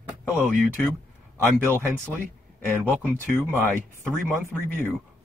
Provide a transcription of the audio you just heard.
Hello YouTube, I'm Bill Hensley, and welcome to my 3-month review.